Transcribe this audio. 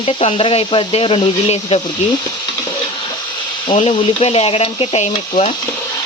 అంటే తొందరగా అయిపోద్ది 2 విజిల్లు వేసేటప్పటికి. ఓన్లీ ఉల్లిపాయలు వేగడానికే టైం ఎక్కువ.